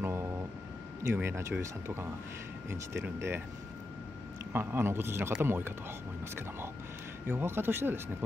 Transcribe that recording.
有名な女優さんとかが演じてるんで、ご存知の方も多いかと思いますけども、お墓としてはですね、こ